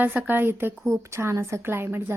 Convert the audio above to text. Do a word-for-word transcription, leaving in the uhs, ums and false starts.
सकाळ इथे खूप छान असं क्लायमेट.